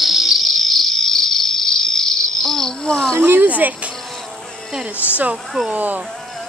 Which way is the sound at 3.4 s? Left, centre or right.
Right.